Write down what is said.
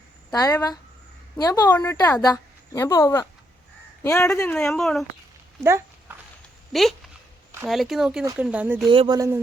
താഴെ വാ. ഞാൻ പോണു കേട്ടാ. അതാ ഞാൻ പോവാ. നീ അവിടെ നിന്ന്, ഞാൻ പോണു. ഇതാ ഡീ, മേലേക്ക് നോക്കി നിൽക്കണ്ട. അന്ന് ഇതേപോലെ.